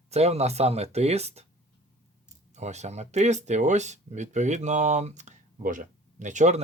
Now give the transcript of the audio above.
Це в нас аметист. Ось аметист, і ось, відповідно, боже, не чорний.